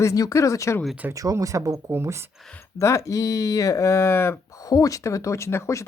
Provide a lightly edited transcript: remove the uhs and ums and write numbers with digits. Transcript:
Близнюки розочаруються в чомусь або в комусь. Да? І хочете ви того чи не хочете.